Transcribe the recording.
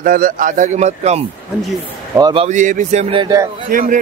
आधा कीमत कम। हाँ जी। और बाबूजी ये भी सेम रेट है? सेम।